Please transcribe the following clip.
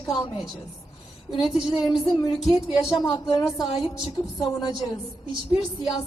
Kalmayacağız. Üreticilerimizin mülkiyet ve yaşam haklarına sahip çıkıp savunacağız. Hiçbir siyasi